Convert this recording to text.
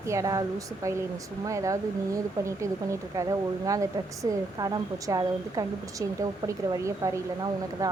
ஏடா லூசு பையலே, நீ சும்மா ஏதாவது நீ இது பண்ணிட்டு இருக்காத, ஒழுங்காக அந்த ட்ரக்ஸு காணாமல் போச்சு, அதை வந்து கண்டுபிடிச்சி என்கிட்ட ஒப்படைக்கிற வழியை பாரு, இல்லைனா உனக்கு தான்.